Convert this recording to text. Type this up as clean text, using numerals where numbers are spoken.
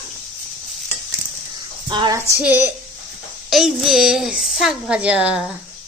আর আছে এই যে শাক ভাজা।